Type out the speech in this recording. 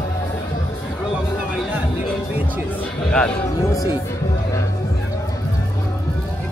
Bro, vamos a bailar, little bitches. Music.